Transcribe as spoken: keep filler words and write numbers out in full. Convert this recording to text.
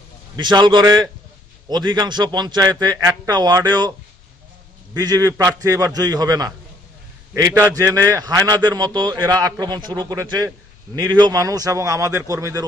বিশালগড়ে অধিকাংশ পঞ্চায়েতে একটা ওয়ার্ডেও বিজেপি প্রার্থী এবার জয়ী হবে না, এইটা জেনে হায়নাদের মতো এরা আক্রমণ শুরু করেছে নিরীহ মানুষ এবং আমাদের কর্মীদের।